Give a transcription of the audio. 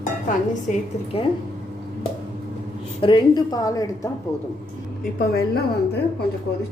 தண்ணி சேர்த்துருக்கேன். 2 பால் எடுத்தால் போதும். இப்போ வெல்லம் வந்து கொஞ்சம்.